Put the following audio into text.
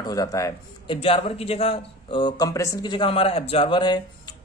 हो जाता है। एब्जॉर्बर की जगह, कंप्रेशन की जगह हमारा एब्जॉर्बर है।